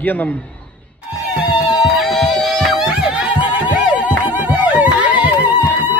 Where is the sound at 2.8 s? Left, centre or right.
Right.